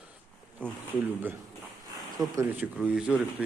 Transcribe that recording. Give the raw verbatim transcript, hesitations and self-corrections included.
Ну, хто любить чопери чи круїзери, хто.